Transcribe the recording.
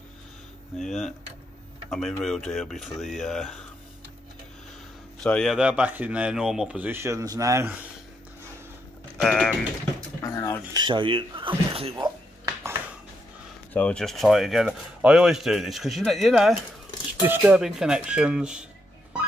Yeah, I mean, real deal for the. So yeah, they're back in their normal positions now. And then I'll show you quickly what. So I'll just try it again. I always do this because you know, it's disturbing connections.